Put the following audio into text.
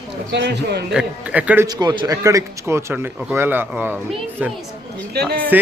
ఒక్క నిమిషం అండి. ఎక్కడ ఇచ్చుకోవచ్చు అండి ఒకవేళ? ఇంట్లోనే.